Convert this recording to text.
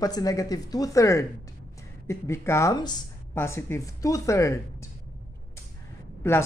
Si negative 2/3. It becomes positive 2/3. Plus